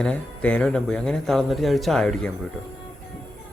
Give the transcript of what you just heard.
അങ്ങനെ തേനോട്ടാൻ പോയി. അങ്ങനെ തളർന്നിട്ട് ഞാൻ ഒരു ചായ കുടിക്കാൻ പോയിട്ടോ.